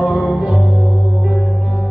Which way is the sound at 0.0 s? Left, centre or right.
Right.